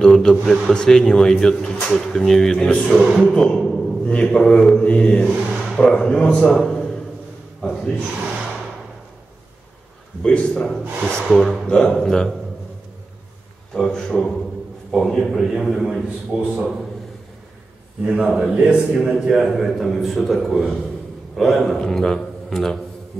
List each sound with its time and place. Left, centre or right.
0.0 s a man's voice: centre
3.3 s a sound: centre
4.0 s speech: centre
7.6 s a sound: centre
10.2 s speech: centre
13.7 s a man's voice: centre
18.0 s a man's voice: centre